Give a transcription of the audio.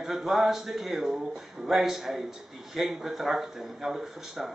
Verdwaasde keel, wijsheid die ging betracht en elk verstaan.